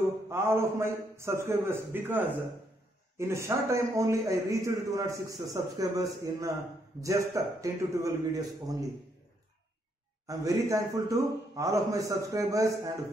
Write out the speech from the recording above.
All of my subscribers, because in a short time only I reached 206 subscribers in just 10 to 12 videos only. I am very thankful to all of my subscribers and